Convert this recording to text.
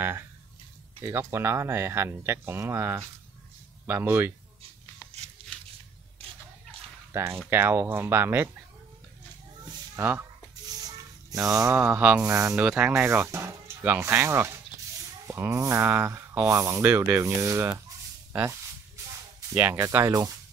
Cái gốc của nó này hành chắc cũng 30, tàn cao hơn 3 mét. Đó, nó hơn nửa tháng nay rồi, gần tháng rồi, vẫn hoa vẫn đều đều như đấy, vàng cả cây luôn.